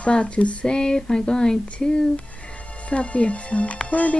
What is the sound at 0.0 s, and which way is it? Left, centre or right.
Speech, left.